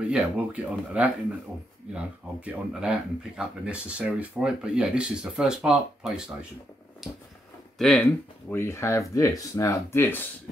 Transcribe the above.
But yeah, we'll get onto that, and you know, I'll get onto that and pick up the necessaries for it. But yeah, this is the first part, PlayStation. Then we have this. Now this